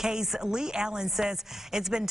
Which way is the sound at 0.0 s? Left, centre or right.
Centre.